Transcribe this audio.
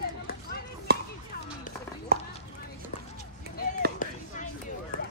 Why did Maggie tell me? You went up like 4.